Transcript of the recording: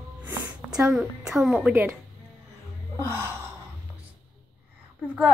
Tell them what we did. We've got.